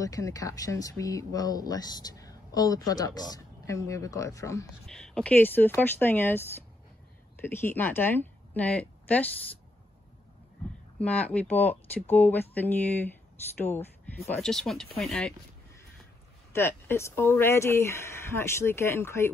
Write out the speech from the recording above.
Look in the captions, we will list all the products and where we got it from. Okay, so the first thing is put the heat mat down. Now this mat we bought to go with the new stove, but I just want to point out that it's already actually getting quite